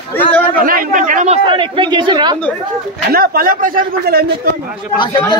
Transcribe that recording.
అన్న, ఇంత జనం వస్తారని ఎక్స్పెక్ట్ చేసిర్రా? అన్న, పల్లవి ప్రశాంత్ గురించి ఏం చెప్తావు?